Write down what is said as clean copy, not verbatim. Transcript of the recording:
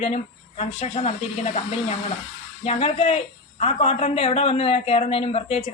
മുഴുവനും construction നടത്തിയിരിക്കുന്ന company ഞങ്ങളാണ്. ഞങ്ങൾക്ക് ആ ക്വാർട്ടറിന്റെ എവിടെ വന്ന് കയറുന്നതിനും പ്രത്യേകിച്ച്.